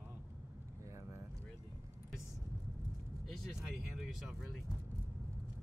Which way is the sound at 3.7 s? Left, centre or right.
Centre.